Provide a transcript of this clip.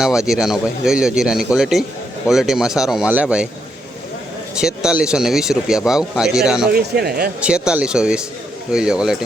આવા જીરાનો ભાઈ. જોઈ લો જીરાની ક્વોલિટી, ક્વોલિટીમાં સારો માલ હે ભાઈ. 4620 રૂપિયા ભાવ આ જીરાનો. 4620. જોઈ લો ક્વોલિટી.